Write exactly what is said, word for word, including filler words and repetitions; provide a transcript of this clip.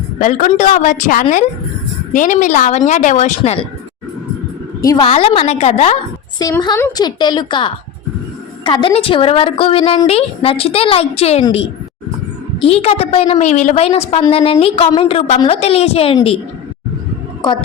Welcome to our channel. నేను మీ Lavanya devotional. ఇవాళ మన కథ సింహం చిట్టెలుక. కథని చివరి వరకు వినండి, నచ్చితే లైక్ చేయండి. ఈ కథ పైన మీ విలువైన స్పందనని కామెంట్ రూపంలో తెలియజేయండి. కొత్త.